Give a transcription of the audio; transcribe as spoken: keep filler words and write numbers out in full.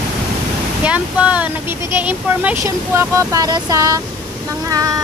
Yan po, nagbibigay information po ako para sa mga